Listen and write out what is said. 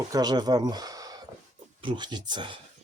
Pokażę Wam próchnicę.